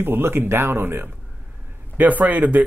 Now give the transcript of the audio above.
People looking down on them. They're afraid of